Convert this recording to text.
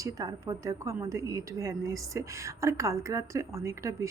তারপর দেখো আমাদের ইট ভ্যান এসছে। আর কালকে রাত্রে অনেকটা।